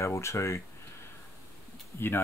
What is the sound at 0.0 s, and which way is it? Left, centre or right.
Speech, left.